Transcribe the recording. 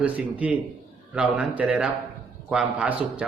คือสิ่งที่เรานั้นจะได้รับความผาสุกจาก